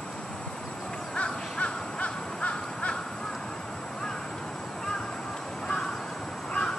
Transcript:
(no speech)